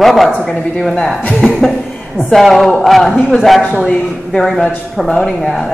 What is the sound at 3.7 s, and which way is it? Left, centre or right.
A man's voice, centre.